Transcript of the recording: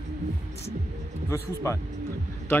So ist Fußball.